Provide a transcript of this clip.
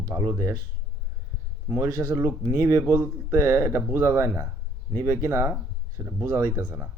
ভালো দেশ। মরিশাসের লোক নিবে বলতে এটা বোঝা যায় না, নিবে কি না সেটা বোঝা যাইতেছে না।